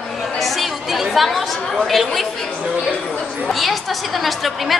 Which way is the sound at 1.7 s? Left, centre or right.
Centre.